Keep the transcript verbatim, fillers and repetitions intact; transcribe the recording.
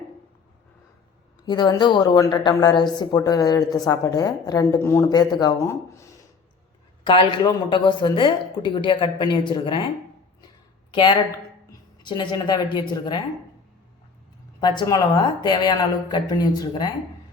இது வந்து ஒரு ஒன்றரை டம்ளர் அரிசி போட்டு எடுத்த சாப்பாடு, ரெண்டு மூணு பேர்த்துக்காகும். கால் கிலோ முட்டைக்கோஸ் வந்து குட்டி குட்டியாக கட் பண்ணி வச்சுருக்கிறேன். கேரட் சின்ன சின்னதாக வெட்டி வச்சுருக்கிறேன். பச்சை மிளகா தேவையான அளவுக்கு கட் பண்ணி வச்சுருக்கிறேன்.